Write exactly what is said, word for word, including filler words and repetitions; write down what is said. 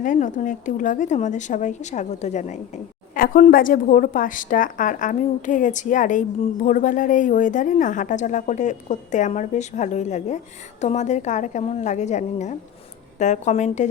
নতুন একটি ব্লগে তোমাদের সবাইকে স্বাগত জানাই। এখন বাজে ভোর পাঁচটা আর আমি উঠে গেছি। আর এই ভোরবেলার এই ওয়েদারে না হাঁটাচলা করে করতে আমার বেশ ভালোই লাগে। তোমাদের কার কেমন লাগে জানি না, তা কমেন্টে।